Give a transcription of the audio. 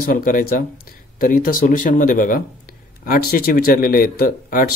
Solve करायचा. तर इथं सोल्युशनमध्ये बघा, 800चे विचारलेले आहेत, तर 800.